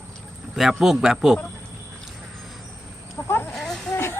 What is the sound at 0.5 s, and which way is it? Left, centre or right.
Speech, centre.